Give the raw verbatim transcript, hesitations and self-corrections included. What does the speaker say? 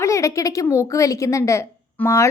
അവൾ ഇടയ്ക്കിടയ്ക്ക് മൂക്ക് വലിക്കുന്നുണ്ട്. മാളു.